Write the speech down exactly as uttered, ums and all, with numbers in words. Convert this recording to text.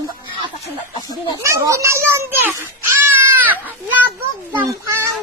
ꯅꯪꯒꯤ ꯅꯌꯨꯝꯗꯤ ꯑꯥ ꯂꯧꯕꯨꯛ ꯂꯝꯍꯥꯡ꯫